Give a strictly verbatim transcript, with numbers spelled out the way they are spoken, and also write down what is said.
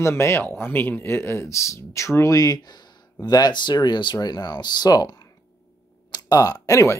the mail. I mean, it, it's truly that serious right now. So, uh, anyway.